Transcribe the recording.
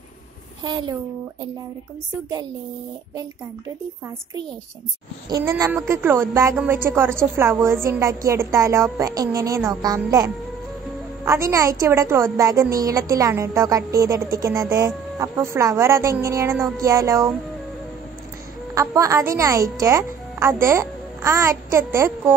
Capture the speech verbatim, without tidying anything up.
Hello, എല്ലാവർക്കും സുഖല്ലേ? Welcome to the fast creations. ഇന്ന് നമുക്ക് ക്ലോത്ത് ബാഗും വെച്ച് കുറച്ച് ഫ്ലവേഴ്സ് ഉണ്ടാക്കിയെടുത്താലോ? അപ്പോൾ എങ്ങനെ നോക്കാം അല്ലേ? അതിനായിട്ട് ഇവിടെ ക്ലോത്ത് ബാഗ് നീളത്തിലാണ് കേട്ടോ കട്ട് ചെയ്തെടുത്തിരിക്കുന്നത്. അപ്പോൾ ഫ്ലവർ അതെങ്ങനെയാണ് നോക്കിയാലോ. അപ്പോൾ അതിനായിട്ട് അത് ആ അറ്റത്ത്.